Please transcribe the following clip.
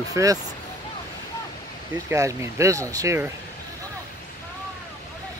5th. These guys mean business here.